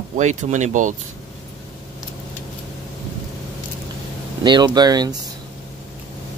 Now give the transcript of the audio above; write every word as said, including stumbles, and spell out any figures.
Way too many bolts. Needle bearings.